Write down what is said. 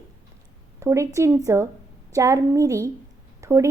थोडी चिंच, 4 मिरी, थोडी.